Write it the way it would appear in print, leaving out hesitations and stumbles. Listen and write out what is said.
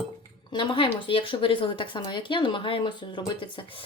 Намагаємося, якщо ви різали так само, як я, намагаємося зробити це.